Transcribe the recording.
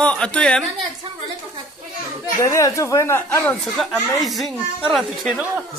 A tui em? Daniel chu vawiin ah a rawn chhuk a, amazing a rawn ti thin a.